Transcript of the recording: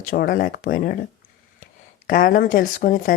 చూడలేకపోయినాడు. కారణం తెలుసుకుని.